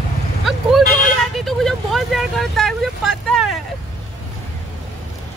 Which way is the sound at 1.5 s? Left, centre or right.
Centre.